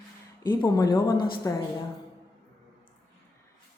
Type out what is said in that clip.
І помальована стеля.